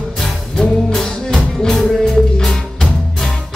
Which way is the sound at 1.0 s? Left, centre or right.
Centre.